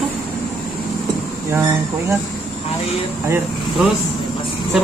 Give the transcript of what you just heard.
Yang kau ingat? Air. Air. Terus?